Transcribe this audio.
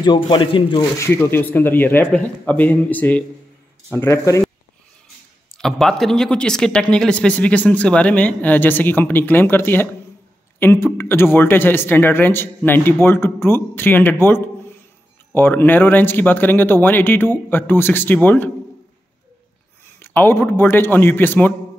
जो पॉलीथीन जो शीट होती है उसके अंदर ये रैप्ड है। अभी हम इसे अनरैप करेंगे। अब बात करेंगे कुछ इसके टेक्निकल स्पेसिफिकेशंस के बारे में, जैसे कि कंपनी क्लेम करती है। इनपुट जो वोल्टेज है standard range 90 volt to 300 volt, और नैरो रेंज की बात करेंगे तो 180 to 260 volt. Output voltage on UPS mode।